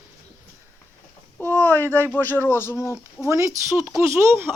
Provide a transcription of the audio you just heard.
Ой, дай Боже розуму. Вони суд козу,